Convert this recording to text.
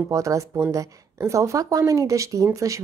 Pot răspunde, însă o fac oamenii de știință și.